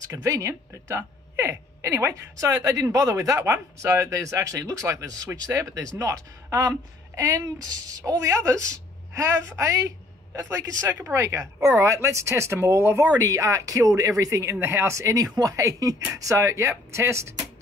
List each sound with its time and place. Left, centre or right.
0.0 s speech: right
2.3 s speech: right
3.2 s speech: right
8.5 s a woman's voice: right
10.9 s speech: right
11.1 s speech: right
13.0 s speech: right